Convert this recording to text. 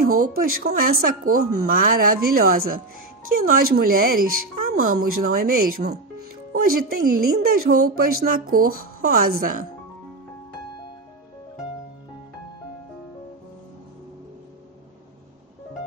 Roupas com essa cor maravilhosa, que nós mulheres amamos, não é mesmo? Hoje tem lindas roupas na cor rosa.